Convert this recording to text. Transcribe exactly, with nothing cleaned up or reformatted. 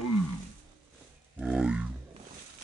أيوه.